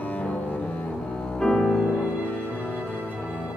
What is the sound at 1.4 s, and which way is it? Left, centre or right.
Music, centre.